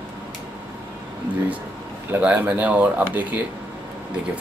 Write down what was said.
जी लगाया मैंने और अब देखिए।